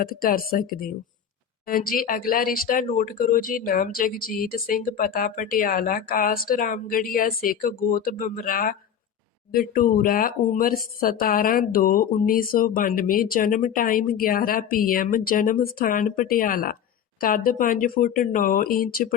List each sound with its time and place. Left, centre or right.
0.0 s speech: left